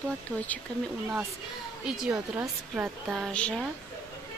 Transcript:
Платочками у нас идет распродажа.